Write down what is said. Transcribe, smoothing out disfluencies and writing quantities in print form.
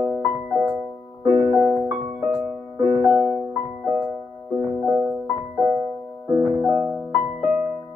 (no speech)